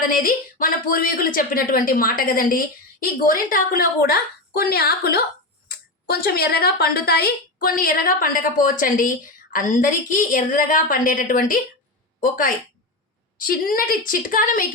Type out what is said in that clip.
అనేది మన పూర్వీకులు చెప్పినటువంటి మాట కదండి. ఈ గోరింటాకులో కూడా కొన్ని ఆకులు కొంచెం ఎర్రగా పండుతాయి, కొన్ని ఎర్రగా పండకపోవచ్చండి. అందరికీ ఎర్రగా పండేటటువంటి ఒక చిన్నటి చిట్కాను మీకు.